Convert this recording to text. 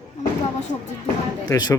আমার বাবা সবজির দোকান দেয়। তো।